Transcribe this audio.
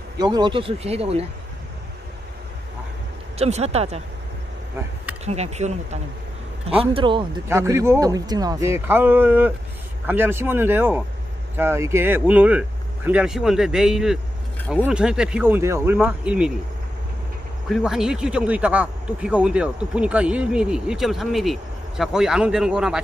여기는 어쩔 수 없이 해야 되겠네. 좀 쉬었다 하자. 네. 당장 비 오는 것도 아니고. 아, 어? 힘들어. 자, 그리고 너무 일찍 나와서. 이제 가을 감자를 심었는데요. 자, 이게 오늘 감자를 심었는데 오늘 저녁 때 비가 온대요. 얼마? 1mm. 그리고 한 일주일 정도 있다가 또 비가 온대요. 또 보니까 1mm, 1.3mm. 자, 거의 안 온다는 거나.